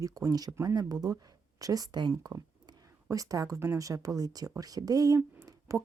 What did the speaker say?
Підвіконні, щоб в мене було чистенько. Ось так в мене вже политі орхідеї.